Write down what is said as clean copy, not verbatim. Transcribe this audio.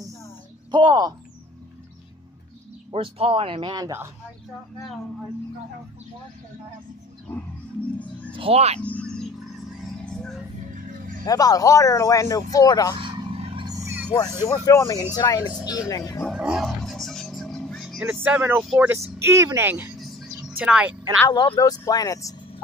Paul! Where's Paul and Amanda? I don't know. I got home from work and I haven't seen them. It's hot. About hotter in Orlando, Florida. We're filming and tonight and it's evening. And it's 7:04 this evening tonight. And I love those planets.